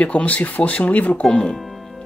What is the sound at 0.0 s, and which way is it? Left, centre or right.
Speech, left.